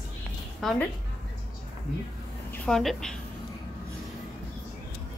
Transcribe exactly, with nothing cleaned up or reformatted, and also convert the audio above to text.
Found it? Hmm? You found it?